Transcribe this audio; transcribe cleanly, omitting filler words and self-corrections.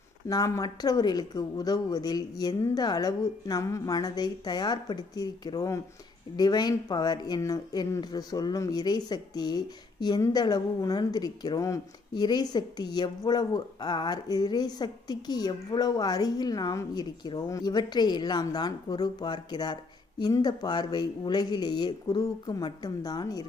நாம் மற்றவர்களுக்கு உதவுவதில் எந்த அளவு நம் மனதை தயார்படுத்தியிருக்கிறோம்? டிவைன் பவர் என்று சொல்லும் இறை சக்தியை எந்த அளவு உணர்ந்திருக்கிறோம்? இறை சக்திக்கு எவ்வளவு அருகில் நாம் இருக்கிறோம்? இவற்றை எல்லாம் தான் குரு பார்க்கிறார். இந்த பார்வை உலகிலேயே குருவுக்கு மட்டும்தான்.